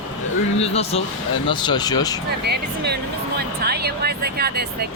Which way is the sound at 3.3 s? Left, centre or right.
Right.